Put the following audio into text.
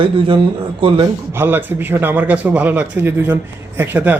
দুজন করলেন, খুব ভালো লাগছে বিষয়টা, আমার কাছেও ভালো লাগছে যে দুজন একসাথে।